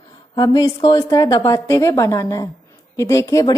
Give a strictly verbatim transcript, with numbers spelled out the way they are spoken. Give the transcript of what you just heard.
हमें इसको इस तरह दबाते हुए बनाना है। ये देखिए बड़ी।